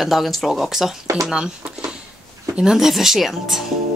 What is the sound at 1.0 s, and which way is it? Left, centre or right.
Speech, right.